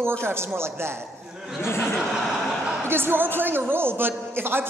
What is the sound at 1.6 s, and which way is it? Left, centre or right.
Speech, left.